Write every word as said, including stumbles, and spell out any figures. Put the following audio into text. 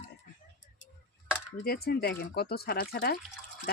বুঝেছেন? দেখেন কত ছাড়া ছাড়া।